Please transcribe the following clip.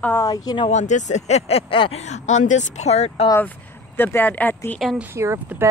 You know, on this on this part of the bed, at the end here of the bed.